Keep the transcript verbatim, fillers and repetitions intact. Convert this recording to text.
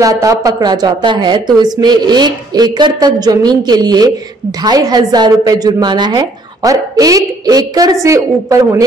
जलाता पकड़ा जाता है तो इसमें एक एकड़ तक जमीन के लिए ढाई हजार रुपए जुर्माना है और एक एकड़ से ऊपर होने।